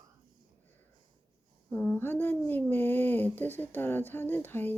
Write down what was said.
하나님의 뜻을 따라 사는 다윗.